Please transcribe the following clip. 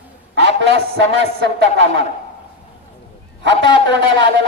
आपला समाज संपता कामा नये. हाता तोंडाला आलेला.